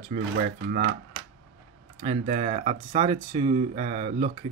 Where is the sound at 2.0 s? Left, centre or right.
Right.